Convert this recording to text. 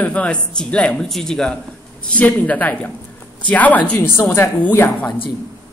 分为几类，我们举几个鲜明的代表。甲烷菌生活在无氧环境。